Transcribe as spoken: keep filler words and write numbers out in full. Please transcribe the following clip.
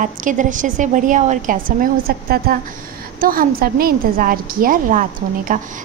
के दृश्य से बढ़िया और क्या समय हो सकता था। तो हम सब ने इंतज़ार किया रात होने का।